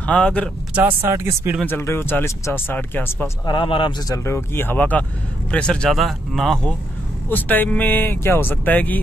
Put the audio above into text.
हाँ, अगर 50-60 की स्पीड में चल रहे हो, 40-50-60 के आसपास आराम आराम से चल रहे हो कि हवा का प्रेशर ज़्यादा ना हो, उस टाइम में क्या हो सकता है कि।